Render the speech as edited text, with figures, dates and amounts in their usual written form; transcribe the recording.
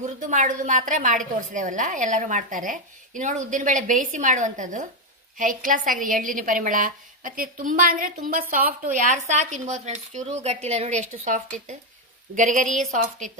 ಹುರಿದು ಮಾಡೋದು ಮಾತ್ರ ಮಾಡಿ ತೋರಿಸಿದೇವಲ್ಲ, ಎಲ್ಲರೂ ಮಾಡ್ತಾರೆ. ಇನ್ನು ನೋಡಿ ಉದ್ದಿನಬೇಳೆ ಬೇಯಿಸಿ ಮಾಡುವಂಥದ್ದು ಹೈ ಕ್ಲಾಸ್ ಆಗಿದೆ. ಎಳ್ಳಿನ ಪರಿಮಳ ಮತ್ತು ತುಂಬ ಅಂದರೆ ತುಂಬ ಸಾಫ್ಟು, ಯಾರು ಸಹ ತಿನ್ಬೋದು ಫ್ರೆಂಡ್ಸ್. ಚೂರು ಗಟ್ಟಿಲ್ಲ ನೋಡಿ ಎಷ್ಟು ಸಾಫ್ಟ್ ಇತ್ತು, ಗರಿ ಗರಿ ಸಾಫ್ಟ್ ಇತ್ತು.